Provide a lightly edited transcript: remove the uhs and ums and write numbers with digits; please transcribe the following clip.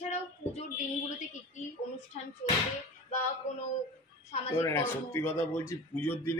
এছাড়াও পুজোর দিনগুলোতে কি কি অনুষ্ঠান চলবে বা কোনো সামাজিক সত্যি কথা বলছি, পুজোর দিনে।